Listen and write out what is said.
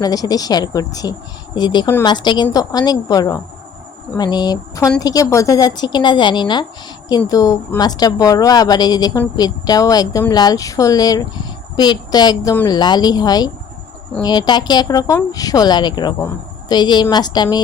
আপনাদের সাথে শেয়ার করছি। এই যে দেখুন মাছটা কিন্তু অনেক বড়, মানে ফোন থেকে বোঝা যাচ্ছে কিনা জানি না, কিন্তু মাছটা বড়। আবার এই যে দেখুন পেটটাও একদম লাল, শোলের পেট তো একদম লালই হয়, টাকি একরকম শোল আর একরকম। তো এই যে এই মাছটা আমি